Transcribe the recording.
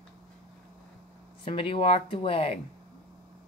Somebody walked away.